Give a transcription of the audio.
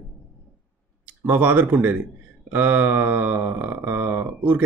మా ఫాదర్కి ఉండేది. ఊరికే.